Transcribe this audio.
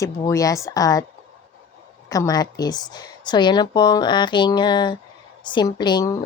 Sibuyas at kamatis. So, yan lang po ang aking simpleng